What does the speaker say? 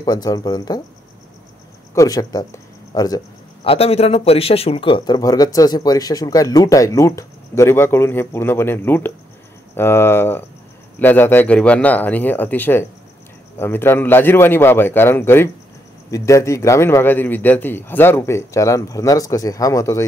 55पर्यंत करू शकतात अर्ज. आता मित्रांनो, परीक्षा शुल्क तर भरगच्च असे परीक्षा शुल्क आहे, लूट आहे, लूट. गरिबाकडून हे पूर्णपणे लूट ल्या जात आहे गरिबांना आणि हे अतिशय मित्रांनो लाजीरवाणी बाब आहे, कारण गरीब विद्यार्थी, ग्रामीण भागातील विद्यार्थी 1000 रुपये चालान भरणारच कसे, हा महत्त्वाचा.